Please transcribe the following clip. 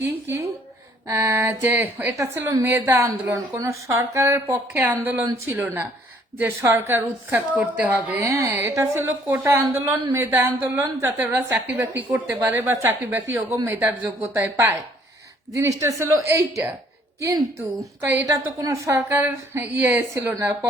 কি কি যে এটা ছিল মেধা আন্দোলন, কোনো সরকারের পক্ষে আন্দোলন ছিল না যে সরকার উৎখাত করতে হবে। হ্যাঁ, এটা ছিল কোটা আন্দোলন, মেধা আন্দোলন, যাতে ওরা চাকরি বাকরি করতে পারে বা চাকরি বাকরি ওগো মেধার যোগ্যতায় পায়। জিনিসটা ছিল এইটা। কিন্তু এটা তো কোনো সরকারের ইয়ে ছিল না।